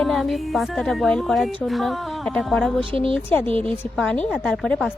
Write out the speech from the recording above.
এখানে আমি পাস্তাটা বয়েল করার জন্য একটা কড়া বসিয়ে নিয়েছি আর দিয়ে দিয়েছি পানি, আর তারপরে।